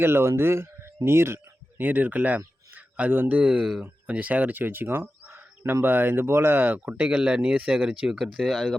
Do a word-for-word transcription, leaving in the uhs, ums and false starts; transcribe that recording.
வந்து நீர் நீர் இருக்குல்ல, அது வந்து கொஞ்சம் சேகரித்து வச்சுக்கும். நம்ம இது போல் குட்டைகளில் நீர் சேகரித்து வைக்கிறது. அதுக்கு.